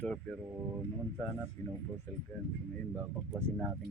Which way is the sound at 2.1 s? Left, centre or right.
Left.